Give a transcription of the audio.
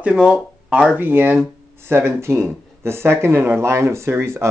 Optimow RVN 17, the second in our line of series